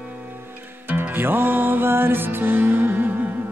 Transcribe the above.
Ja, hver stund.